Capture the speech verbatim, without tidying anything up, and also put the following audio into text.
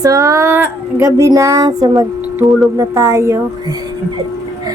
So, gabi na. So, magtutulog na tayo.